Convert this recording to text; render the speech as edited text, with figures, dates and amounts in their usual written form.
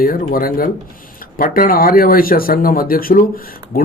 వరంగల్ పట్టణ ఆర్యవైశ్య సంఘం అధ్యక్షులు.